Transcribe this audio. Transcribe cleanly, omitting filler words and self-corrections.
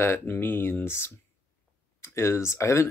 That means is I haven't